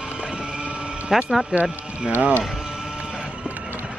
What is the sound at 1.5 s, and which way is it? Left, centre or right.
Speech, right.